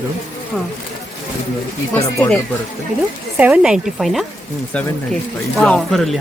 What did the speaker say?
ಇದು ಈ ತರ ಬಾರ್ಡರ್ ಬರುತ್ತೆ. ಇದು 795ನಾ? 795. ಇದು ಆಫರ್ ಅಲ್ಲಿ.